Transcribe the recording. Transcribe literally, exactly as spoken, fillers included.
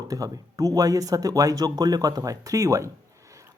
হবে। Two Y এর সাথে ওয়াই যোগ করলে কত হয়? Three Y.